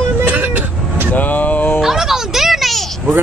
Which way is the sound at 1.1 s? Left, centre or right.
Left.